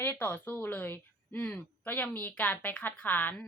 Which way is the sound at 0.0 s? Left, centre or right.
Left.